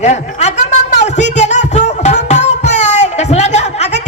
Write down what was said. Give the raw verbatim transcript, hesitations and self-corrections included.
अगं मग मावशी, त्याला सो- सोपा उपाय आहे. कसला ग? अगं.